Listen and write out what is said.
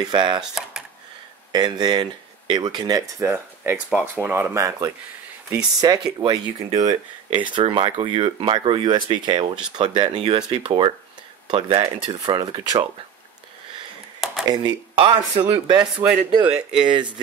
Fast, and then it would connect to the Xbox One automatically. The second way you can do it is through micro USB cable. Just plug that in the USB port, plug that into the front of the controller. And the absolute best way to do it is